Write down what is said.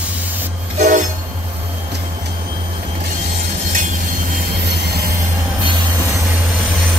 (no speech)